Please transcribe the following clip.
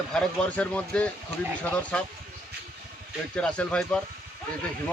ভারতবর্ষের মধ্যে খুবই বিষধর সাপ এ হচ্ছে রাসেল ভাইপার। এতে।